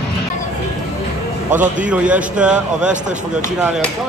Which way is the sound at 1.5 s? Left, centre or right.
Right.